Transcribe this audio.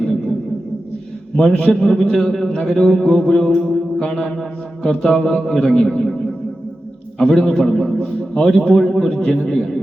മനുഷ്യർ നിർമ്മിച്ച നഗരവും ഗോപുരവും കാണാൻ കർത്താവ് ഇറങ്ങി വന്നു. അവിടുന്ന് പറഞ്ഞു, അവരിപ്പോൾ ഒരു ജനതയാണ്.